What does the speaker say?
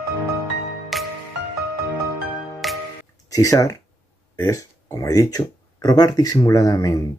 Sisar es, como he dicho, robar disimuladamente.